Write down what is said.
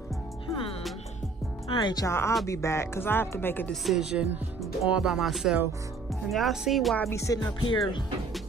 All right, y'all, I'll be back because I have to make a decision all by myself. And y'all see why I be sitting up here.